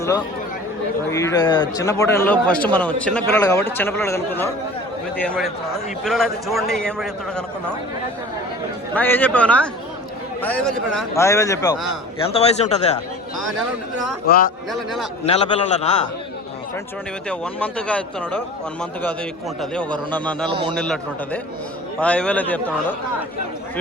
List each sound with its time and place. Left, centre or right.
1.1 s a man's voice: centre
9.0 s a man's voice: centre
11.1 s a man's voice: centre
14.3 s speech: left
17.2 s a man's voice: centre
20.5 s a man's voice: centre
20.7 s a man's voice: centre